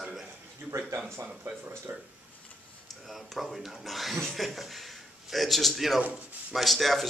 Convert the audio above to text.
Saturday. Could you break down the final play for us, Dirk? Probably not. No. It's just, you know, my staff is.